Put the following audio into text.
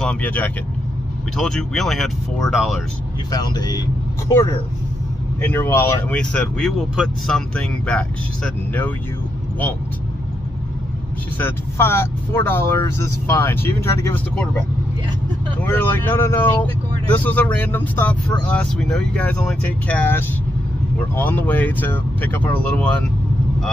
Columbia jacket. We told you we only had $4. You found a quarter in your wallet, and we said, we will put something back. She said, no, you won't. She said, $4 is fine. She even tried to give us the quarter back. Yeah. And we were like, no, no, no. This was a random stop for us. We know you guys only take cash. We're on the way to pick up our little one.